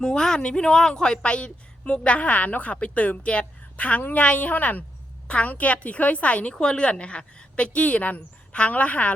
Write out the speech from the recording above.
มื้อวานนี้พี่น้องข่อยไปมุกดาหารเนาะค่ะ ไปเติมแก๊สถังใหญ่เท่านั้นถังแก๊สที่เคยใส่ในครัวเรือนนะคะแต่กี้นั่นถังละ